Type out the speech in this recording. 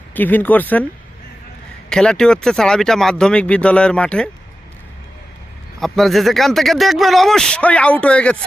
কিফিন করছেন। খেলাটি হচ্ছে চাড়াভিটা মাধ্যমিক বিদ্যালয়ের মাঠে। আপনারা যে যেখান থেকে দেখবেন অবশ্যই আউট হয়ে গেছে।